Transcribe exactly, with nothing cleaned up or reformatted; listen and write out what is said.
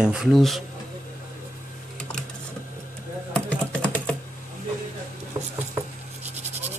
فلوس.